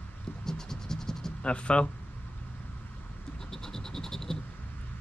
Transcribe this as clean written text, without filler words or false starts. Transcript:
That fell.